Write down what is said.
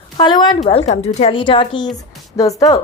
Hello and welcome to Telly Talkies. दोस्तों,